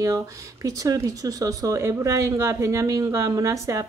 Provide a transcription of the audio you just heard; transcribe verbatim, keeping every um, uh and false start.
빛을 비추소서. 에브라임과 베냐민과 므낫세.